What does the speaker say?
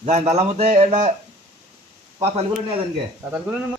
যান বালা মতে এটা পাতালগুলো নিয়ে যান গে। পাতালগুলো।